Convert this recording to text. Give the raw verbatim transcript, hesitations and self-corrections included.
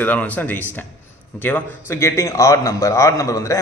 ஏதாவது வந்துச்சுன்னா ஜெயிச்சிட்டேன், ஓகேவா? So getting odd number, odd number வந்துட்டு.